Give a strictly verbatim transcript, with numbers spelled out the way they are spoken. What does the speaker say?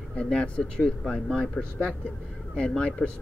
And that's the truth by my perspective. And my perspective.